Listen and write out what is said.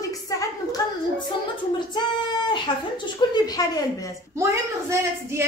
ديك الساعات نبقى نتصنت ومرتاحه، فهمتوا شكون اللي بحالي البنات؟ المهم الغزالات ديالي.